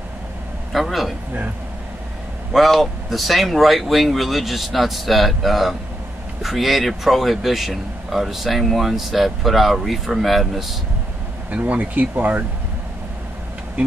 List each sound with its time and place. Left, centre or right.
0.7 s speech: centre
2.5 s speech: centre
11.5 s speech: right